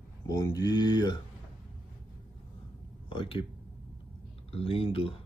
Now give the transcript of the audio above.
Bom dia. Olha que lindo.